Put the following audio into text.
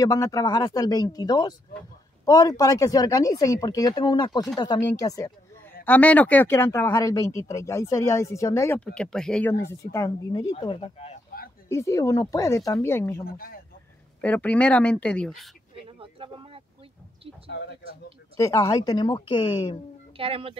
Ellos van a trabajar hasta el 22 para que se organicen y porque yo tengo unas cositas también que hacer. A menos que ellos quieran trabajar el 23, ya ahí sería decisión de ellos porque pues ellos necesitan dinerito, ¿verdad? Y sí, uno puede también, mis amores. Pero primeramente Dios. Nosotros vamos a Ajá, y tenemos que... ¿Qué haremos?